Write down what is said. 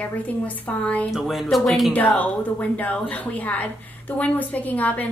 Everything was fine. The wind was picking up. The window that we had. The wind was picking up, and